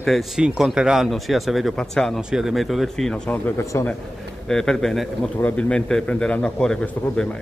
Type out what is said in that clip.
Si incontreranno sia Saverio Pazzano sia Demetrio Delfino, sono due persone per bene, molto probabilmente prenderanno a cuore questo problema.